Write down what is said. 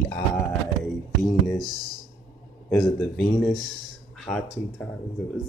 Venus. Is it the Venus Hottentot?